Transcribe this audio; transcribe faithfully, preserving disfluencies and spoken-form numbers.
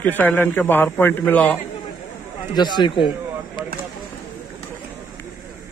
की side line के बाहर पॉइंट मिला जस्सी को।